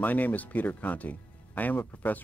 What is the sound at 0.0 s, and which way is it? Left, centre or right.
Speech, left.